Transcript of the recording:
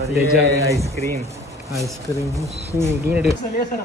ले जा रहे हैं। Ice cream. Ice cream دومره ډېر.